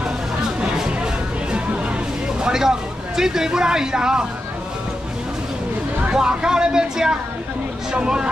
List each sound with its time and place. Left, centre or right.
2.4 s vehicle: centre
3.2 s speech: centre
6.1 s speech: centre